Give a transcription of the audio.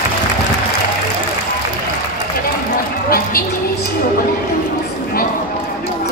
ただいまバッティング練習を行っておりますが。